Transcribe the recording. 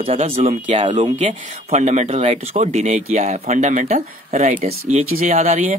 ज्यादा जुल्म किया है, लोगों के फंडामेंटल राइट्स को डिनाई किया है। फंडामेंटल राइट्स, ये चीजें याद आ रही है।